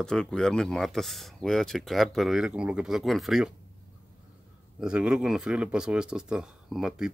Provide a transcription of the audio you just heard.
Trato de cuidar mis matas. Voy a checar, pero mire como lo que pasó con el frío. De seguro con el frío le pasó esto a esta matita.